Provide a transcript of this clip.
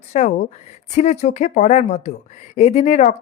উৎসাহ ছিল চোখে পড়ার মতো। এদিনে।